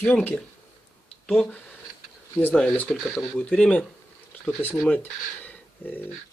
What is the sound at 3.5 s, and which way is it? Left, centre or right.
Speech, centre.